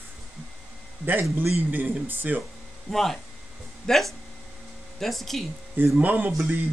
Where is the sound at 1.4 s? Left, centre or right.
Right.